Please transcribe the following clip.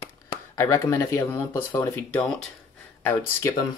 I recommend if you have a OnePlus phone. If you don't, I would skip them.